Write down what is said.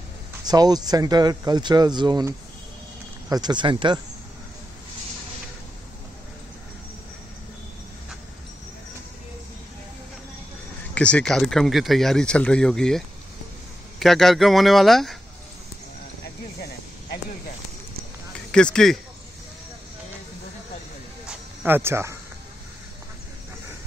South centre culture zone, culture centre. किसी कार्यक्रम की तैयारी चल रही होगी। ये क्या कार्यक्रम होने वाला है? किसकी? अच्छा।